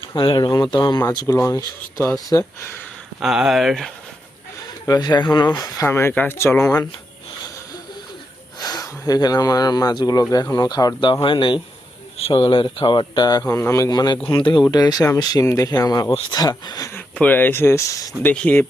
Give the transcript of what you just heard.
আল্লাহর রহমতে আমার মাছগুলো অনেক সুস্থ আছে। আর এবার এখনও ফার্মের কাজ চলমান। এখানে আমার মাছগুলোকে এখনও খাবার দেওয়া হয় নাই। সকালের খাবারটা এখন আমি মানে ঘুম থেকে উঠে এসে আমি সিম দেখে আমার অবস্থা পুরো এসে দেখি।